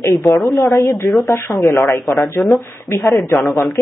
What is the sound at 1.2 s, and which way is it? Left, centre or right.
Speech, left.